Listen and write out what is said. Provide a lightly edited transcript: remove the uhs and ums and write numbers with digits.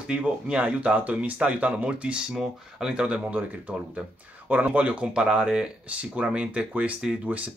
Mi ha aiutato e mi sta aiutando moltissimo all'interno del mondo delle criptovalute. Ora non voglio comparare sicuramente questi due settori.